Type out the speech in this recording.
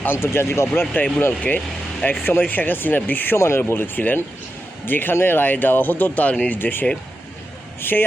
আন্তর্জাতিক অপরাধ ট্রাইব্যুনালকে একসময় শেখ হাসিনা বিশ্বমানের বলেছিলেন, যেখানে রায় দেওয়া হতো তার নির্দেশে, সেই।